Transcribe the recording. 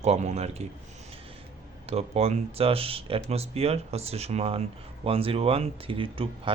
Common আর কি। তো 50 atmosphere হচ্ছে সমান 101325।